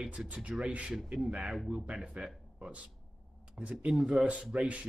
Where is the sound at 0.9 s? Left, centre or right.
Centre; by 3.7 s right.